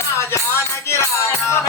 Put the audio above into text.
Janaki Rama.